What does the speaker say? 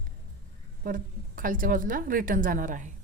परत खालच्या बाजूला रिटर्न जाणार आहे.